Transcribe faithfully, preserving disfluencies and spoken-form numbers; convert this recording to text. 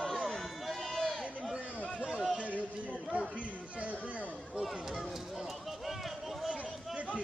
Eleven, Damon Brown, twelve, Chad Hill Junior, thirteen, Messiah Brown, fourteen, Tyrone Ross, fifteen.